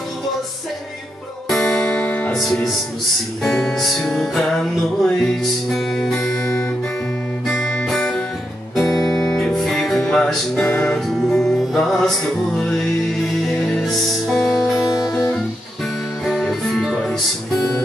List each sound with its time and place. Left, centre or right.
1.5 s music: centre
2.3 s music: centre
7.4 s guitar: centre
8.7 s music: centre
14.8 s music: left
16.3 s music: centre